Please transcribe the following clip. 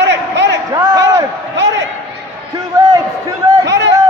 Cut it, cut it, Drive. Cut it. Two legs, two legs. Cut it.